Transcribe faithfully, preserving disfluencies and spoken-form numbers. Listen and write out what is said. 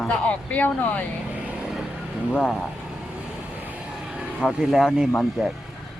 จะออกเปรี้ยวหน่อย ถึงว่าคราวที่แล้วนี่มันจะ